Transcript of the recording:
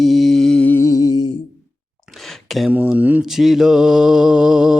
কেমন ছিল।